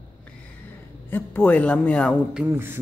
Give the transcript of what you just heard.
E poi la mia ultimissima.